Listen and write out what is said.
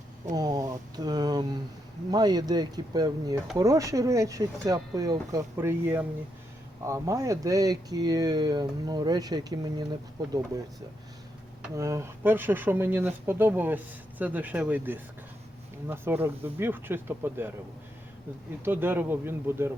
От, має деякі певні хороші речі ця пилка, приємні, а має деякі, ну, речі, які мені не сподобаються. Перше, що мені не сподобалось, це дешевий диск на 40 зубів чисто по дереву. І то дерево він буде.